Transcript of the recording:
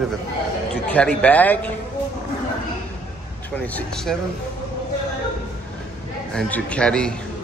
Bit of a Ducati bag, 26.7, and Ducati.